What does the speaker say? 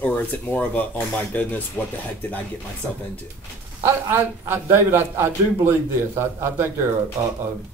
Or is it more of a, oh my goodness, what the heck did I get myself into? David, I do believe this. I think there are